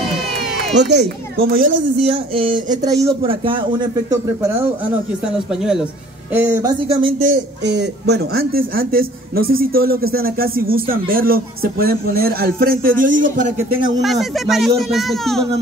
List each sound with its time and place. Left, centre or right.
0.7 s speech: right
2.3 s speech: right
5.2 s speech: centre; by 7.2 s right
7.2 s speech: right
14.0 s speech: centre